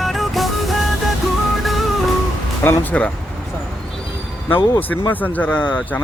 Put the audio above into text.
ಅಣ್ಣ ನಮಸ್ಕಾರ. ನಾವು ಸಿನಿಮಾ ಸಂಚಾರ ಚಾನಲ್.